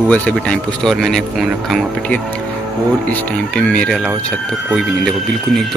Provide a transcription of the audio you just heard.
Google से भी time पूछते हो। और मैंने एक फ़ोन रखा है वहाँ पे, ठीक है। और इस टाइम पे मेरे अलावा छत पे कोई भी नहीं, देखो बिल्कुल नहीं।